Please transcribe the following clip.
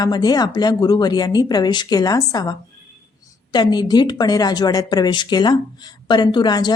मध्ये आपल्या गुरुवर्यांनी प्रवेश केला असावा. त्यांनी धीटपणे राजवाड्यात प्रवेश केला, परंतु राजा.